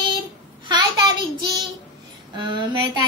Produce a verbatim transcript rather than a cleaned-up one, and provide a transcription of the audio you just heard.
हाय तारिक जी, अ, मैं।